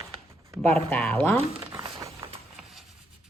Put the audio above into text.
Бартела.